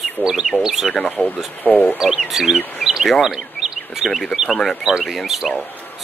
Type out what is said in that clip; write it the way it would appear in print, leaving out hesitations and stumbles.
For the bolts that are going to hold this pole up to the awning. It's going to be the permanent part of the install.